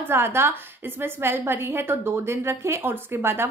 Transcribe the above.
ज़्यादा इसमें स्मेल भरी है तो 2 दिन रखें और उसके बाद आप